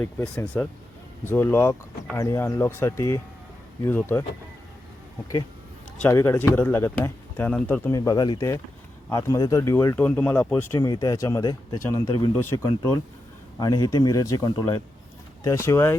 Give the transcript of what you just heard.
Request sensor, जो lock आणि अनलॉकसाठी use होतो आहे. ओके, चावी काढायची गरज लागत नाही. त्यानंतर तुम्ही बघाल, इथे आतमध्ये तर ड्युअल टोन तुम्हाला अपहोल्स्ट्री मिळते ह्याच्यामध्ये. त्याच्यानंतर विंडोजचे कंट्रोल आणि इथे मिररचे कंट्रोल आहेत. त्याशिवाय.